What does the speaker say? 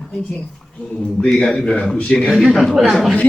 သေကန်ဒီပြန်ခုရှင်ကန်ဒီ